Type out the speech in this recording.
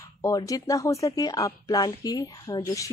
और जितना हो सके आप प्लांट की जो